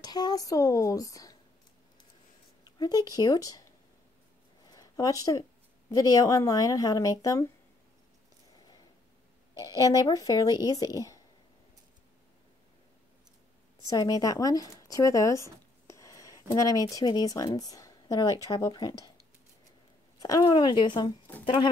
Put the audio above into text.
Tassels. Aren't they cute? I watched a video online on how to make them, and they were fairly easy. So I made that one, two of those, and then I made two of these ones that are like tribal print. So I don't know what I'm going to do with them. They don't have